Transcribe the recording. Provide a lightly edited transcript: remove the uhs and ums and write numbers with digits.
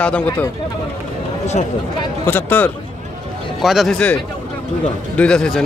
দাম কত? 75। কয় দাঁত হয়েছে? দুই দাঁত হয়েছে।